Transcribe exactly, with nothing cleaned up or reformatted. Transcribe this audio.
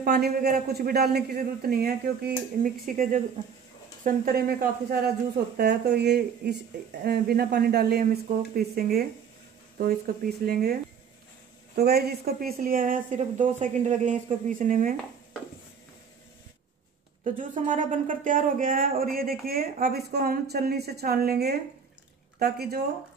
पानी वगैरह कुछ भी डालने की ज़रूरत नहीं है, क्योंकि मिक्सी के जब संतरे में काफ़ी सारा जूस होता है, तो ये इस बिना पानी डाले हम इसको पीसेंगे। तो इसको पीस लेंगे। तो गाइस इसको पीस लिया है, सिर्फ दो सेकंड लगे हैं इसको पीसने में। तो जूस हमारा बनकर तैयार हो गया है। और ये देखिए, अब इसको हम छलनी से छान लेंगे ताकि जो।